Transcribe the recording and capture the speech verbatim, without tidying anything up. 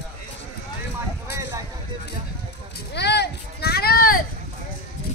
नारळ.